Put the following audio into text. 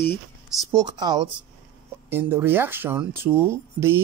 Spoke out in the reaction to the